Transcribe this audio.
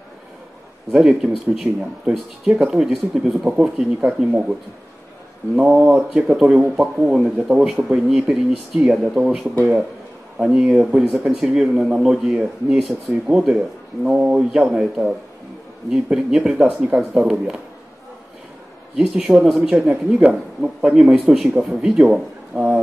За редким исключением. То есть те, которые действительно без упаковки никак не могут. Но те, которые упакованы для того, чтобы не перенести, а для того, чтобы они были законсервированы на многие месяцы и годы, но явно это не придаст никак здоровья. Есть еще одна замечательная книга, ну, помимо источников видео.